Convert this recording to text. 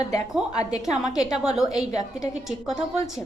দেখো আর দেখে আমাকে এটা বলো, এই ব্যক্তিটা কি ঠিক কথা বলছে?